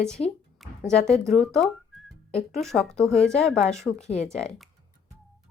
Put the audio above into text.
যাতে দ্রুত একটু শক্ত হয়ে যায় বা শুকিয়ে যায়।